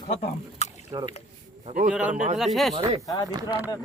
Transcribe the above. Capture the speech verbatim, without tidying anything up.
খতম। চলো। দ্বিতীয় রাউন্ডের খেলা শেষ। হ্যাঁ, দ্বিতীয় রাউন্ডের।